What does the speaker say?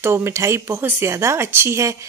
तो मिठाई बहुत ज़्यादा अच्छी है।